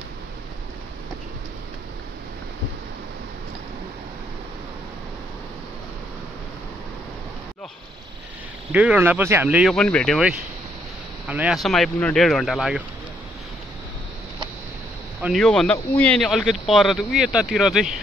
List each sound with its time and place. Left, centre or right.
8.7 s speech: centre
15.2 s speech: centre